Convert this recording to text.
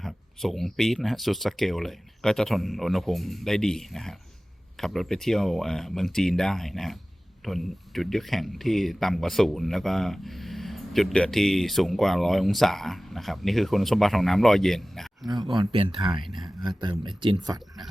ครับสูงปี๊ดนะฮะสุดสเกลเลย ก็จะทนอุณหภูมิได้ดีนะครับ ขับรถไปเที่ยวเมืองจีนได้นะฮะทนจุดเยือกแข็งที่ต่ำกว่า0แล้วก็ จุดเดือดที่สูงกว่า100องศานะครับ นี่คือคุณสมบัติของน้ำหล่อเย็นนะแล้วก่อนเปลี่ยนถ่ายนะฮะก็เติม engine flush นะ